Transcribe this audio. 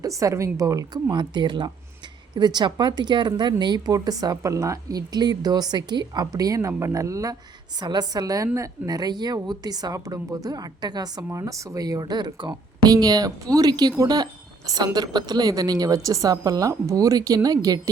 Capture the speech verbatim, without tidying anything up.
Serving பவுலுக்கு மாற்றிடலாம். இது சப்பாத்திக்காக இருந்தால் நெய் போட்டு சாப்பிட்லாம். இட்லி தோசைக்கு அப்படியே நம்ம நல்லா சலசலன்னு நிறைய ஊற்றி சாப்பிடும்போது அட்டகாசமான சுவையோடு இருக்கும். நீங்கள் பூரிக்கு கூட சந்தர்ப்பத்தில் இதை நீங்கள் வச்சு சாப்பிட்லாம். பூரிக்குன்னா கெட்டி.